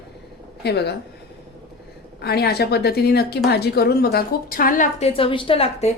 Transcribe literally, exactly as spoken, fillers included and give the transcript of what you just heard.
हे बघा, आणि अशा पद्धतीने नक्की भाजी करून बघा, खूप छान लागते, चविष्ट लागते.